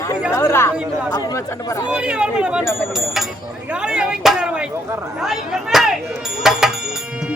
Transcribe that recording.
அப்புறமா சண்டை போடுறா. சூரியவர்மனை அதிகாலை அவைக்கு நேரமாயிற்று. தாய் கண்ணே.